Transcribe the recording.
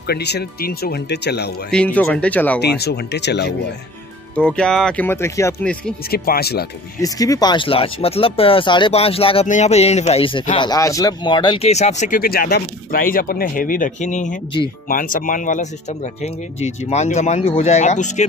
Condition 300 घंटे चला हुआ है। 300 घंटे चला हुआ है। 300 घंटे चला हुआ है। तो क्या कीमत रखी है आपने इसकी? इसकी 5 लाख है। इसकी भी 5 लाख, मतलब 5.5 लाख अपने यहाँ पे एंड प्राइस है फिलहाल आज। मतलब मॉडल के हिसाब से, क्योंकि ज्यादा प्राइस अपन ने हेवी रखी नहीं है जी, मान सम्मान वाला सिस्टम रखेंगे। जी जी, मान सम्मान भी हो जाएगा। अब उसके।